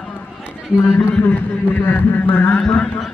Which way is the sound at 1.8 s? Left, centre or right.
Left.